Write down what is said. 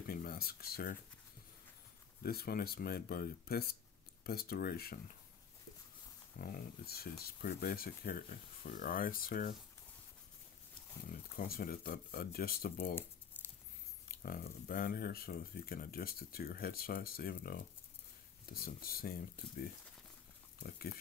Masks here. This one is made by Pestoration. Well, it's pretty basic here for your eyes here, and it comes with that adjustable band here, so you can adjust it to your head size, even though it doesn't seem to be like if